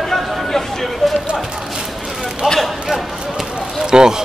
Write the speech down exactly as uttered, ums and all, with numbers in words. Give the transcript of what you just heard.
Oh.